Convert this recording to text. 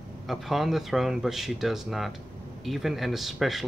Upon the throne, but she does not, even and especially.